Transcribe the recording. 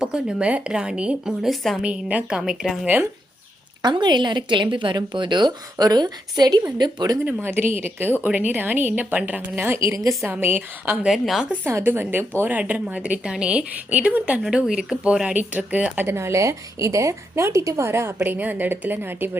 பக்கம் நம்ம ராணி முனுசாமி என்ன காமிக்கிறாங்க. அவங்க எல்லாரும் கிளம்பி வரும்போது ஒரு செடி வந்து பிடுங்கின மாதிரி இருக்கு. உடனே ராணி என்ன பண்றாங்கன்னா, இருங்க சாமி, அங்க நாகசாது வந்து போராடுற மாதிரி தானே இதுவும் தன்னோட உயிருக்கு போராடிட்டு இருக்கு, அதனால இதை நாட்டிட்டு வரா அப்படின்னு அந்த இடத்துல நாட்டி.